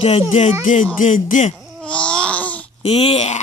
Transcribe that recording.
Da da da da da. Yeah.